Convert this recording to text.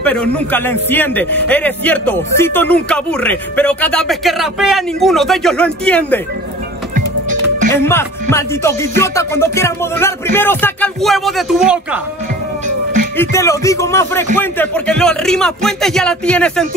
Pero nunca la enciende. Eres cierto, Cito nunca aburre, pero cada vez que rapea ninguno de ellos lo entiende. Es más, maldito idiota, cuando quieras modular, primero saca el huevo de tu boca. Y te lo digo más frecuente porque las rimas puentes ya las tienes en tu